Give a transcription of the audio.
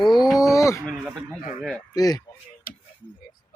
มื้อนี้เราเป็นของข่อยแท้ ติ